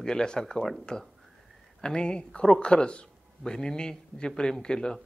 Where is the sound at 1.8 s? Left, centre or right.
Centre.